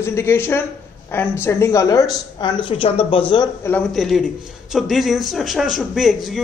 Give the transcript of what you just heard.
Indication and sending alerts and switch on the buzzer along with LED. So these instructions should be executed.